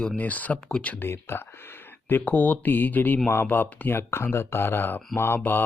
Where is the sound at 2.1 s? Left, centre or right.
Left.